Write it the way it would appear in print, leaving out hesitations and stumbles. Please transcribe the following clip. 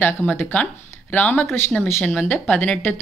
Ahmed Khan. Ramakrishna mission வந்து 18.